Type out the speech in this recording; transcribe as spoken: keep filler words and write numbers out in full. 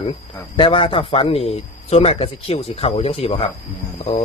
ครับ แต่ว่าถ้าฝันนี่ส่วนมากก็สิคิวสิเข้าจังซี่บ่ครับ แม่น โอ้